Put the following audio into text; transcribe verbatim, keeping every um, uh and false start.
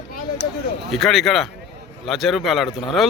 ఇక్కడ ఇక్కడ లక్ష రూపాయలు అడుగుతున్నారు.